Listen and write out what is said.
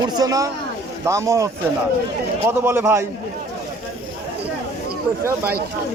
উঠছে না, দামও হচ্ছে না। কত বলে ভাই? 2100 2200।